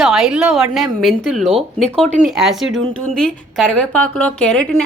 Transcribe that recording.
ఆయిల్లో వాడిన మెంతుల్లో nicotine acid ఉంటుంది, కరివేపాకులో కెరటిన్.